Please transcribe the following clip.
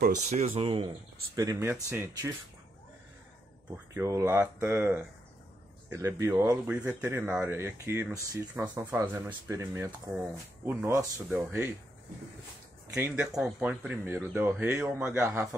Para vocês um experimento científico, porque o Lata, ele é biólogo e veterinário. E aqui no sítio nós estamos fazendo um experimento com o nosso Del Rey. Quem decompõe primeiro, o Del Rey ou uma garrafa